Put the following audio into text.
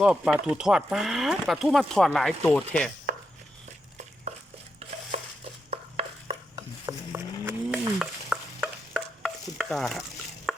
ก็ปลาทูทอดปลาทูมาทอดหลายโตแท้ คุณตา